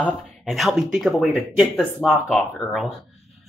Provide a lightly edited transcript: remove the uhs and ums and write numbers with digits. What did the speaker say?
Up and help me think of a way to get this lock off, Earl.